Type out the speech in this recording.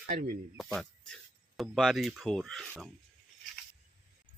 4 minute. পাত বারি 4।